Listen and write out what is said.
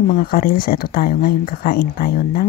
Mga karils, ito tayo ngayon, kakain tayo ng